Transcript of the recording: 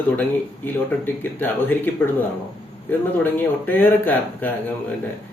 തുടങ്ങി ഈ lottery ticket അപഹരിക്കപ്പെടുന്നതാണോ എന്ന് തുടങ്ങിയ ഒട്ടേറെ പിന്നെ.